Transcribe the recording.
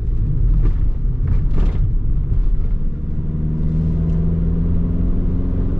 (no speech)